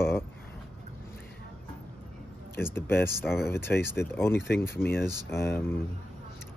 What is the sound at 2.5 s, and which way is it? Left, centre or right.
Speech, centre.